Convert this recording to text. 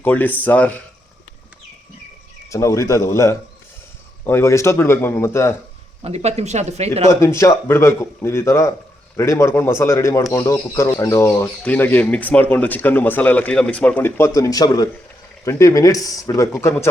ಕೋಳಿ ಸಾರ್ ಚೆನ್ನಾಗಿ ಉರಿತಾ ಇದೆ ಒಲೆ. ಇವಾಗ ಎಷ್ಟೊತ್ತು ಬಿಡ್ಬೇಕು ಮಮ್ಮಿ ಮತ್ತೆ? ಒಂದು 20 ನಿಮಿಷ ಅದು ಫ್ರೈ. 20 ನಿಮಿಷ ಬಿಡಬೇಕು. ನೀವು ಈ ಥರ ರೆಡಿ ಮಾಡ್ಕೊಂಡು, ಮಸಾಲೆ ರೆಡಿ ಮಾಡ್ಕೊಂಡು, ಕುಕ್ಕರ್ ಆ್ಯಂಡ್ ಕ್ಲೀನಾಗಿ ಮಿಕ್ಸ್ ಮಾಡ್ಕೊಂಡು, ಚಿಕನ್ ಮಸಾಲೆ ಎಲ್ಲ ಕ್ಲೀನಾಗಿ ಮಿಕ್ಸ್ ಮಾಡ್ಕೊಂಡು 20 ನಿಮಿಷ ಬಿಡಬೇಕು. 20 ಮಿನಿಟ್ಸ್ ಬಿಡಬೇಕು. ಕುಕ್ಕರ್ ಮುಚ್ಚ.